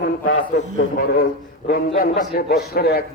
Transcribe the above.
পাঁচ ওয়াক্ত ফরজ, রমজান মাসে বছরে এক।